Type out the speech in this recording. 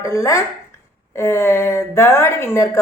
Third winner.